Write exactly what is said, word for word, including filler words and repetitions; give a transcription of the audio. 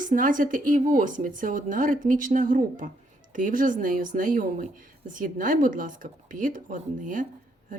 Шістнадцяті і восьмі – це одна ритмічна група. Ти вже з нею знайомий. З'єднай, будь ласка, під одне.